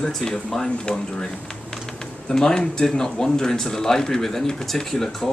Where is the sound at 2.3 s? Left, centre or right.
Centre.